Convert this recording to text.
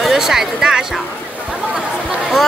就骰子大小。